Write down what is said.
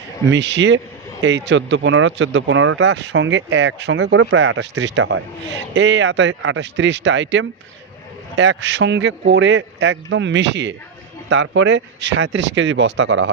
মিশিয়ে এই 14-15 14-15টার সঙ্গে একসঙ্গে করে প্রায় 28-30টা হয়। এই 28-30টা আইটেম একসঙ্গে করে একদম মিশিয়ে তারপরে 37 কেজি বস্তা করা হয়।